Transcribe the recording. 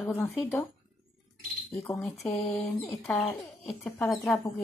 Algodoncito y con este esparatrapo.